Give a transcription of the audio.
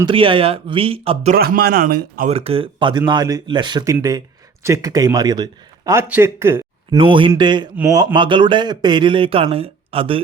മന്ത്രിയായ വി അബ്ദുറഹ്മാനാണ് അവർക്ക് 14 ലക്ഷത്തിന്റെ ചെക്ക് കൈമാറിയത്. ആ ചെക്ക് നൂഹിന്റെ മകളുടെ പേരിലേക്കാണ് അത്.